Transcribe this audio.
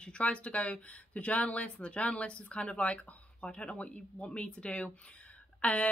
She tries to go to journalists and the journalist is kind of like, oh, I don't know what you want me to do.